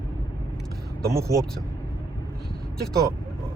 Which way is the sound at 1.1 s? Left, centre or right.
Centre.